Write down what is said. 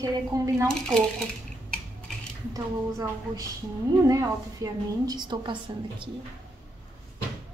Querer combinar um pouco. Então, vou usar o roxinho, né? Obviamente, estou passando aqui.